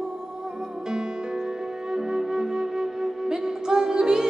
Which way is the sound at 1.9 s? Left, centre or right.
Right.